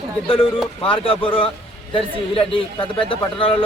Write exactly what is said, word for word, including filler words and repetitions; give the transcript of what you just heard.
గిద్దలూరు, మార్కాపురం, దర్శి ఇలాంటి పెద్ద పెద్ద పట్టణాలలో.